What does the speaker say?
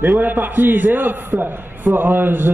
Et voilà parti, c'est off for.